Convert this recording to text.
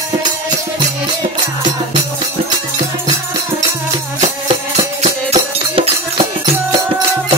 (no speech)